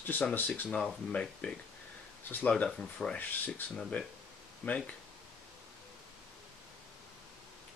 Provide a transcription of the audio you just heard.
Just under 6.5 meg big. So let's load that from fresh, 6 and a bit meg.